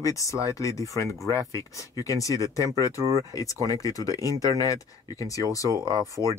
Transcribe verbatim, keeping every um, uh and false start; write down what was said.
Bit slightly different graphic. You can see the temperature, it's connected to the internet. You can see also uh, four.